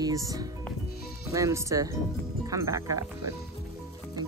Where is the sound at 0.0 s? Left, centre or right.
Centre.